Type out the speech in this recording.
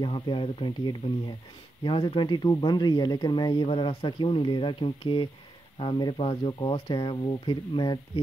यहाँ पे आया तो 28 बनी है, यहाँ से 22 बन रही है। लेकिन मैं ये वाला रास्ता क्यों नहीं ले रहा, क्योंकि मेरे पास जो कॉस्ट है वो फिर मैं।